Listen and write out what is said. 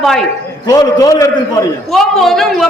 பாய். தோல் தோல் எடுத்துட்டு போறீங்க. போகும்போது உங்க.